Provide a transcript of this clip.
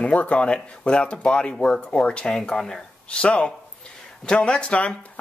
Work on it without the body work or tank on there. So, until next time,